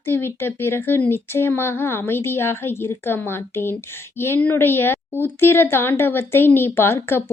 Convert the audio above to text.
விட்ட பிறகு நிச்சயமாக அமைதியாக இருக்க மாட்டேன். என்னுடைய உத்திர தாண்டவத்தை நீ பார்க்க.